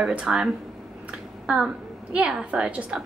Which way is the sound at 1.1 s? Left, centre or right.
Centre.